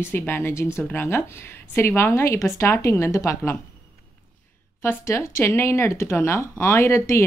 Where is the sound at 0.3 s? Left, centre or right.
Left.